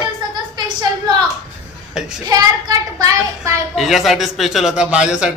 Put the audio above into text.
दिवसाचा special vlog, hair cut by बायको. हिच्यासाठी special होता, माझ्यासाठी.